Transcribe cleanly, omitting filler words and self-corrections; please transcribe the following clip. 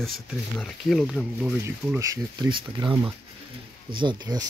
53 dinara kilogram, goveđi gulaš je 300 grama za 200.